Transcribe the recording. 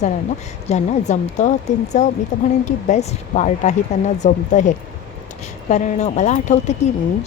जणांना ज्यांना जमतं त्यांचं मी तर म्हणेन की बेस्ट पार्ट आहे, त्यांना जमतं हे. कारण मला आठवतं की मी.